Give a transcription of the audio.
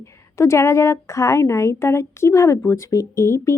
তো যারা যারা খায় নাই তারা কিভাবে বুঝবে এই?